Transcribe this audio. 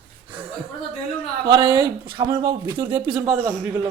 পরে এই সামনের পা ভিতর দিয়ে পিছন পা দিয়ে বাছুর করলাম।